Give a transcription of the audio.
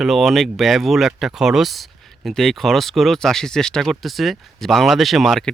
আসলে অনেক ব্যয়বহুল একটা খরচ, কিন্তু এই খরচ করেও চাষি চেষ্টা করতেছে যে বাংলাদেশে মার্কেট।